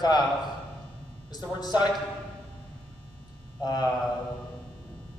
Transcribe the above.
5 is the word psyche.